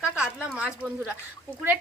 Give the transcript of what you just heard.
কাতলা মাছ বন্ধুরা, পুকুরের।